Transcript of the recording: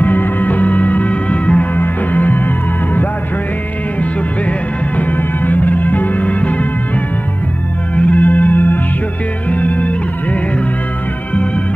As I drinks a bit, shook his head.